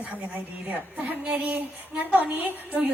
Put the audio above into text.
ทำยังไงดีเนี่ย จะทำไงดี งั้นตอนนี้เราอยู่